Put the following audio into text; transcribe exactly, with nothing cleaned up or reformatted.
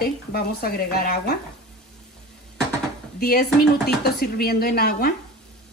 Vamos a agregar agua. diez minutitos hirviendo en agua.